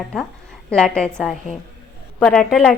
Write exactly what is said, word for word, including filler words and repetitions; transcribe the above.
पराठा लाटायचा आहे. पराठा लाट.